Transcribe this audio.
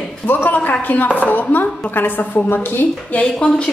Vou colocar aqui numa forma, vou colocar nessa forma aqui. E aí quando tiver